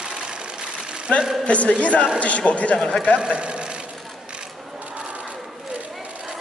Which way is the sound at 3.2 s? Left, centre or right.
Right.